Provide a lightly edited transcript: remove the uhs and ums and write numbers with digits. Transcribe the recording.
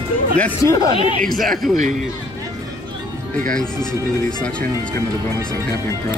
That's 200, exactly. Hey guys, this is Billy D Slot Channel. It's got another bonus on Happy and Proud.